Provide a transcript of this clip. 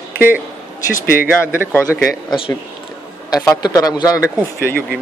che ci spiega delle cose che adesso è fatto per usare le cuffie. Io vi